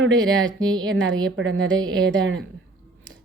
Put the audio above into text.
രാജ്ഞി എന്നറിയപ്പെടുന്നത് ഏതാണ്?